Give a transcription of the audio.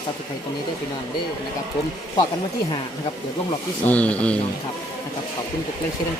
Subscribe ตรงนี้ได้พี่น้องเด้อนะครับผมพอกันวันที่5นะครับเปิดวงรอบที่2นะครับพี่น้องครับนะครับขอบคุณทุกแรงเชียร์แรง